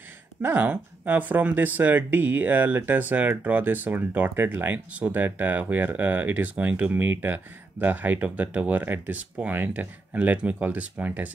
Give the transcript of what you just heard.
Now from this D, let us draw this one dotted line so that where it is going to meet the height of the tower at this point, and let me call this point as